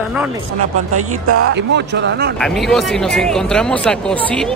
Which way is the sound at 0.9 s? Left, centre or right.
Right.